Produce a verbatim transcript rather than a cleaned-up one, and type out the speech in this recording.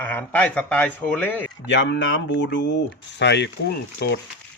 อาหารใต้สไตล์โชเล่ยำน้ำบูดู ใส่กุ้งสด